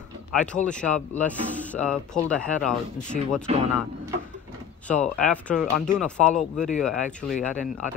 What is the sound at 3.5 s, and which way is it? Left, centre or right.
Speech, centre.